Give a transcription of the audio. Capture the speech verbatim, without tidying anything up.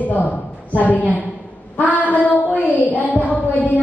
Ito, sabi niya, ah, ano ko eh, hindi ako pwede.